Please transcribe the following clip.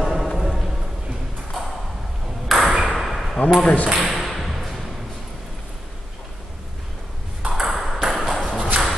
Vamos a pensar.